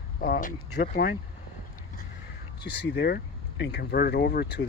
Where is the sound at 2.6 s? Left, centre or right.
Left.